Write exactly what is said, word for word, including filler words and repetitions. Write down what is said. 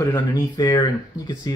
Put it underneath there, and you can see.